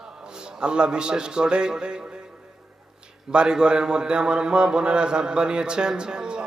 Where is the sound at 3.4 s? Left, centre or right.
Right.